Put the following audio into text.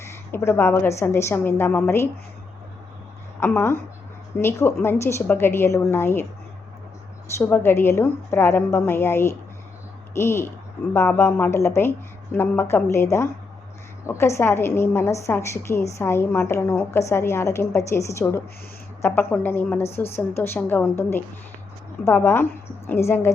ఇప్పుడు బాబాగారి సందేశం విందామా మరి? అమ్మా, నీకు మంచి శుభగడియలు ఉన్నాయి. శుభగడియలు ప్రారంభమయ్యాయి. ఈ బాబా మాటలపై నమ్మకం లేదా? ఒక్కసారి నీ మనస్సాక్షికి సాయి మాటలను ఒక్కసారి ఆలకింపచేసి చూడు. తప్పకుండా నీ మనస్సు సంతోషంగా ఉంటుంది. బాబా నిజంగా.